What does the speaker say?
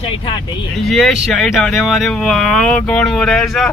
ये शाही ठाट है हमारे। वाह, कौन बोल रहा है ऐसा?